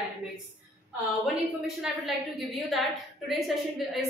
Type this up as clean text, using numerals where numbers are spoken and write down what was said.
Dynamics. One information I would like to give you that today's session is